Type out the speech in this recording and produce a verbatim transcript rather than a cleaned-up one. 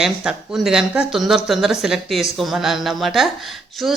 Time తక్కువ ఉంది కనుక తొందర తొందర సెలెక్ట్ చేసుకోమని అన్నమాట. షూస్.